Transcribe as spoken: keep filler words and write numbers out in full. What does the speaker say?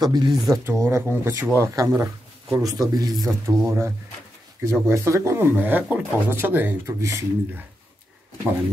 Stabilizzatore, comunque ci vuole la camera con lo stabilizzatore, che già questa secondo me qualcosa c'è dentro di simile, ma la mia.